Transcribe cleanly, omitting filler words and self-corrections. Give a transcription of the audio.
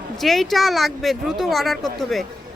যেইটা লাগবে দ্রুত অর্ডার করতে হবে।